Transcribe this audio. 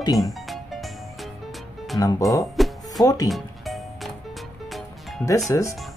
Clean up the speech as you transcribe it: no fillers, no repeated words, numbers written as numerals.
Number 14. This is